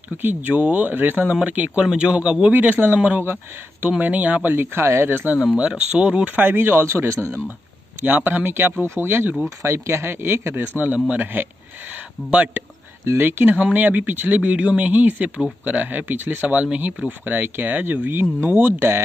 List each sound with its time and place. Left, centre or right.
0.2 s speech: right
2.5 s speech: right
5.6 s speech: centre; by 7.3 s right
8.0 s speech: right
9.4 s speech: right
11.1 s speech: right
13.2 s speech: right